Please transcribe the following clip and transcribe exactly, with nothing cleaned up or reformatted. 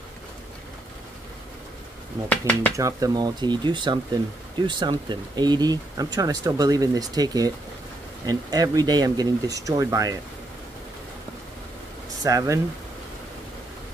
More pink. Drop the multi. Do something. Do something. eighty. I'm trying to still believe in this ticket. And every day I'm getting destroyed by it. Seven.